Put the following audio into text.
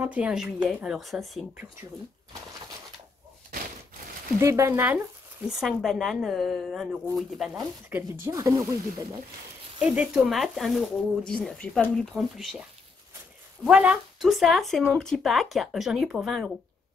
31 juillet, alors ça c'est une pure tuerie. Des bananes, les 5 bananes, 1 euro et des bananes, c'est ce qu'elle veut dire, 1 euro et des bananes. Et des tomates, 1,19 €. J'ai pas voulu prendre plus cher. Voilà, tout ça, c'est mon petit pack. J'en ai eu pour 20 euros.